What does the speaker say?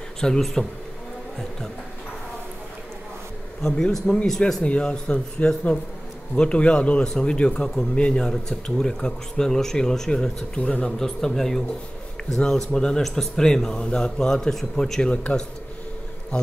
Sa ljudstvom. E tako. Pa bili smo mi svjesni, ja sam svjesno, gotovo ja dole sam vidio kako mijenja recepture, kako sve lošije i lošije recepture nam dostavljaju. Znali smo da nešto sprema, onda plate su počele kasniti.